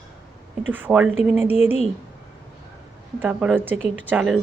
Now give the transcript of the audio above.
একটু ফল টিফিনে দিয়ে দিই, তারপরে হচ্ছে কি একটু চালের।